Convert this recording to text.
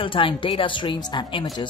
Real-time data streams and images.